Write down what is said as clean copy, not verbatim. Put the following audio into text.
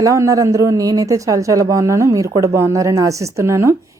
ఎలా ఉన్నారు అందరూ? నేనైతే చాలా చాలా బాగున్నాను. మీరు కూడా బాగున్నారని ఆశిస్తున్నాను.